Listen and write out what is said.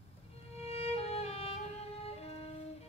(no speech)